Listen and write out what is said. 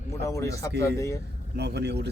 মোটামুটি 7টার দিকে। নৌকা নিয়ে উঠে।